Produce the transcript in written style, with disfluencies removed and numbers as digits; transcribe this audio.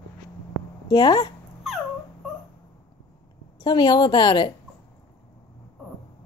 Yeah? Tell me all about it.